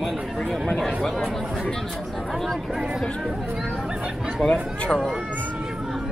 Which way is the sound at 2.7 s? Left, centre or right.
Centre.